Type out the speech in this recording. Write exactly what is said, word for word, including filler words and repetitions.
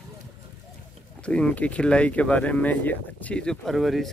तो इनकी खिलाई के बारे में ये अच्छी जो परवरिश।